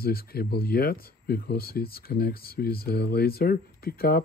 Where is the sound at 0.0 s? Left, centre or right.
Left.